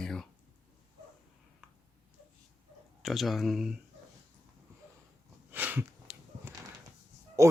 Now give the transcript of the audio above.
짜잔.